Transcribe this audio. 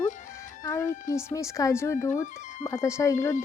আর ওই কিশমিশ, কাজু, দুধ, বাতাসা এগুলো।